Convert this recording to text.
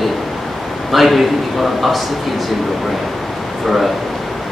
It may be that you've got to bus the kids into a ground for a